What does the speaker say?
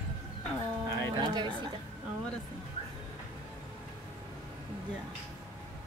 Oh, Ahí está. La cabecita. Ahora sí. Ya.